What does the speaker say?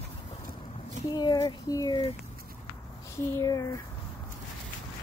Here, here, here.